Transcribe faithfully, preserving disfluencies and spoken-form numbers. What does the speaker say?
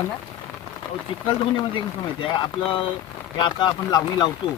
अहो, चिखल धुणे म्हणजे कसं माहिती आहे आपलं, हे आता आपण लावणी लावतो.